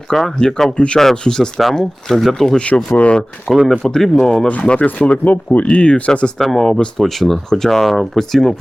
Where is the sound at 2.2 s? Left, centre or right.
Centre.